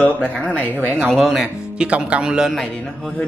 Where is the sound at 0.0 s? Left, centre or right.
Left.